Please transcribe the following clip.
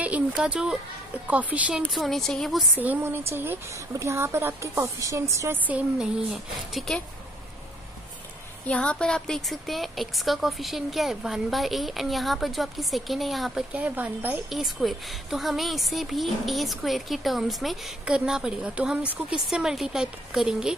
इनका जो कॉफिशिएंट्स होने चाहिए वो सेम होने चाहिए, बट यहाँ पर आपके कॉफिशिएंट्स जो है सेम नहीं है, ठीक है। यहाँ पर आप देख सकते हैं x का कॉफिशिएंट क्या है 1/a and यहाँ पर जो आपकी सेकेंड है यहाँ पर क्या है 1/a square। तो हमें इसे भी a square की टर्म्स में करना पड़ेगा। तो हम इसको किससे मल्टीप्लाई करेंगे?